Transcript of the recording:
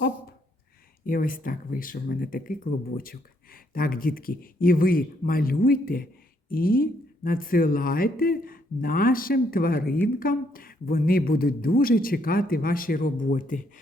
Оп! І ось так вийшов в мене такий клубочок. Так, дітки, і ви малюйте і надсилайте нашим тваринкам. Вони будуть дуже чекати ваші роботи.